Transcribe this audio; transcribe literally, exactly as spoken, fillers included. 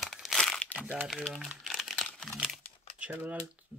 Dar uh, celălalt.